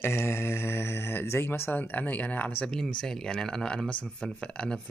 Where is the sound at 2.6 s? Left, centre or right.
Left.